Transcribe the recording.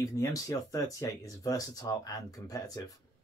The MCL38 is versatile and competitive.